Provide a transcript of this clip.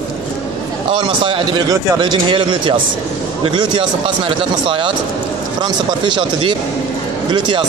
أول مصاية عندي بال gluteal region هي ال gluteus. ال gluteus مقسمة إلى ثلاث مصايات from superficial to deep: gluteus.